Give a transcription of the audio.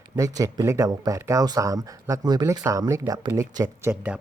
ได้ 7 เป็นเลขดับออก8 9 3 หลักหน่วยเป็นเลข 3 เลขดับเป็นเลข 7 7 ดับ